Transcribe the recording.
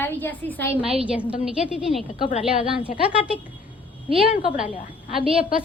આવી ગયા છે, સાઈમાં આવી ગયા છે. તમને કહેતી હતી ને કે કપડાં લેવા જવાનું છે કા કાર્તિક? વેવન કપડાં લેવા. આ બે.